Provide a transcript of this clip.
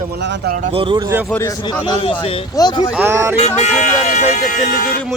গরুর যে পরিস্থিতি হইছে, আর এই মুসুরিয়ার এই সাইডে তেলিজুরি।